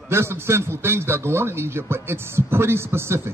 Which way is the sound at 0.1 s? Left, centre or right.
Right.